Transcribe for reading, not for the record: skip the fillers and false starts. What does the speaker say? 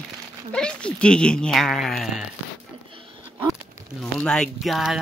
What is he digging here? Oh my god.